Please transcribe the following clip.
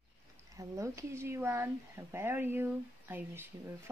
Hello KG1, how are you? I wish you are.